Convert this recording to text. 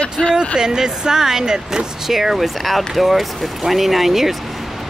The truth in this sign that this chair was outdoors for 29 years.